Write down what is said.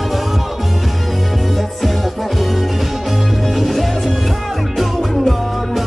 Let's celebrate. There's a party going on.